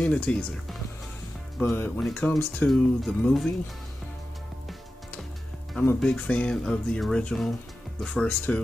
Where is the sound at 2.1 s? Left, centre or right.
Centre.